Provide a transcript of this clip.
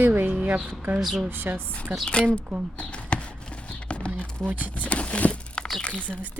Я покажу зараз картинку. Мені хочеться таки завести.